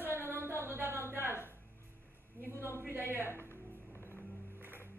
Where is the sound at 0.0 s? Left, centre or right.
Right.